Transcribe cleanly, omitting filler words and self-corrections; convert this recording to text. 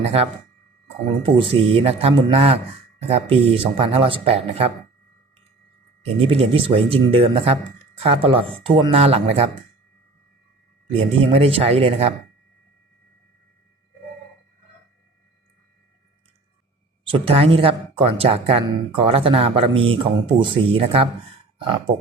นะครับ ของหลวงปู่ศรีนะถ้ำบุญนาคนะครับ ปี 2518 นะครับ เหรียญนี้เป็นเหรียญที่สวยจริงๆเดิมนะครับค่าประหลอดท่วมหน้าหลังนะครับ เหรียญที่ยังไม่ได้ใช้เลยนะครับ สุดท้ายนี้นะครับก่อนจากกันขอรัตนาบารมีของปู่ศรีนะครับ ปก